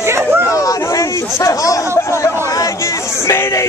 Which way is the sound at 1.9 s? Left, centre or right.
Left.